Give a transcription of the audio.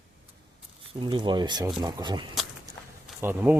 Сумніваюся, однако. Ладно, мабуть.